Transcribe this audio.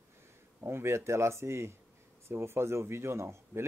Vamos ver até lá se eu vou fazer o vídeo ou não, beleza?